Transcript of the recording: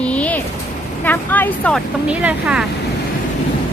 นี้ น้ำอ้อยสดตรงนี้เลยค่ะ